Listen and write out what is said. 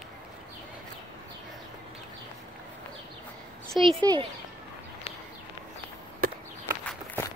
Sui, sui.